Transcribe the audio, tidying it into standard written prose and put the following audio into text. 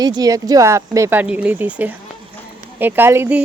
બીજી એક જો આ બે પાડીઓ લીધી છે, એક આ લીધી.